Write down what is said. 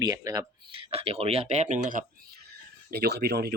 บียดนะครับอ่ะเดี๋ยวขออนุญาตแป๊บนึงนะครับ เดี๋ยวยกให้พี่น้องได้ดู